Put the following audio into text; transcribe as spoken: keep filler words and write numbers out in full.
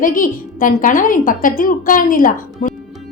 தேவகி தன் கணவரின் பக்கத்தில் உட்கார்ந்திருந்தாள்.